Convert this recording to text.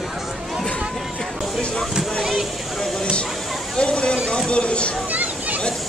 Frisdrank krijgbaar is. Overheerlijke hamburgers. Het